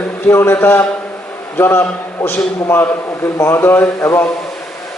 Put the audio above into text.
প্রিয় নেতা জনাব অসীম কুমার উকিল মহোদয় এবং।